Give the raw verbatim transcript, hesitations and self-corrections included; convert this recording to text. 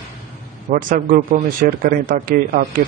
WhatsApp ग्रुपों में share करें ताकि आपके।